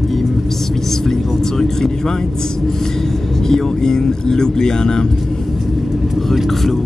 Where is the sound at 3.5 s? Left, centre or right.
Centre.